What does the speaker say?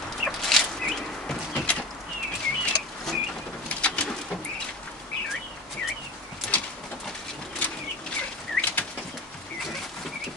(no speech)